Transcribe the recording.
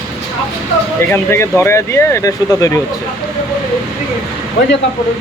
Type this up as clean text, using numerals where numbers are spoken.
এখান থেকে ধরে দিয়ে এটা সুতা তৈরি হচ্ছে। ওই যে কাপড়।